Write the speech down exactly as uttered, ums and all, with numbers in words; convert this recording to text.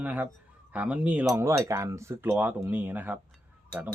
นะครับถ้ามันมีร่องรอยการสึกหรอตรงนี้นะครับก็ต้อง